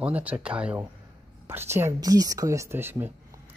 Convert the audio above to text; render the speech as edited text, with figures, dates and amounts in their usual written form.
One czekają. Patrzcie, jak blisko jesteśmy.